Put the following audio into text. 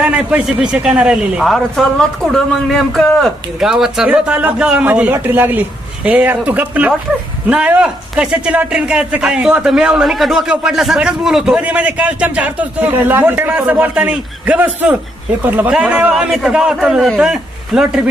काय नाही, पैसे बिशे काय नाही राहिलेले. अरे चाललात कुठं मग नेमकं? गावात चाललो. चाललो गावामध्ये. लॉटरी लागली. ए यार, तू गप्प ना. नाही हो, कशाची लॉटरी काय काय? तो आता मेवना नाही का डोक्यावर पडल्यासारखाच बोलतो. मध्ये मध्ये काल चमचा हरतोस तू. काय लागली? मोठे माणसं बोलता नाही, गबस तू. पेपरला. काय नाही हो, आम्ही तर गावात चाललो होतो लॉटरी.